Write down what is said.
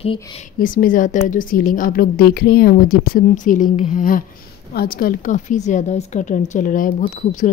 की। इसमें ज़्यादातर जो सीलिंग आप लोग देख रहे हैं वो जिप्सम सीलिंग है। आजकल काफ़ी ज़्यादा इसका ट्रेंड चल रहा है, बहुत खूबसूरत।